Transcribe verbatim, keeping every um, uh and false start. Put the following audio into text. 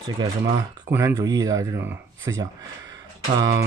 这个什么共产主义的这种思想，嗯。